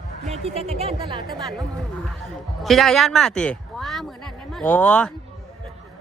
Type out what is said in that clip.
แม่ขี่จักรยานตลาดตะบ้านมามือ ขี่จักรยานมาติ ว้ามือนั่นแม่มา โอ้